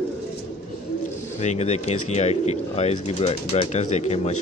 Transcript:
Ring देखें, इसकी eyes की ब्राइटनेस देखें।